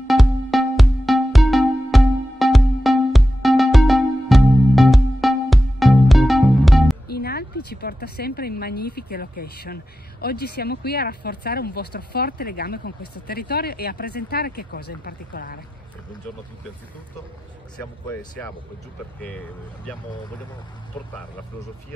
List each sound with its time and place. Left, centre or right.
0.0 s music: centre
7.1 s speech: left